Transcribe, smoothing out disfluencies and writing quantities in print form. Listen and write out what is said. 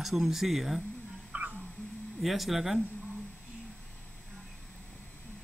Asumsi ya. Ya, silakan.